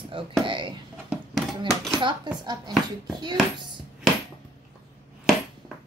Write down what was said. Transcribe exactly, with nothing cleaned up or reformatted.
Okay, so I'm gonna chop this up into cubes.